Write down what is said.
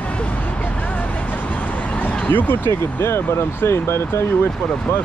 You could take it there, but I'm saying by the time you wait for the bus,